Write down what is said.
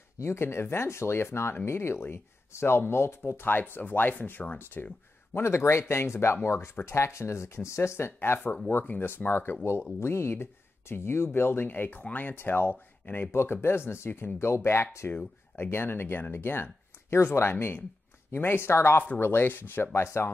You can eventually, if not immediately, sell multiple types of life insurance to. One of the great things about mortgage protection is a consistent effort working this market will lead to you building a clientele and a book of business you can go back to again and again and again. Here's what I mean. You may start off the relationship by selling